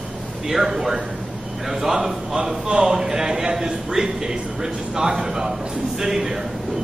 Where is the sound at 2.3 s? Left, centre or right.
Right.